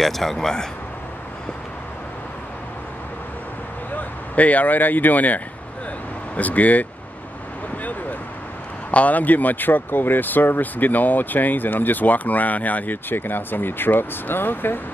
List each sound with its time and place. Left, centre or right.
0.0 s speech: centre
3.9 s speech: left
8.9 s speech: left